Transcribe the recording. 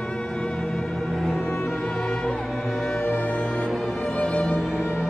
(no speech)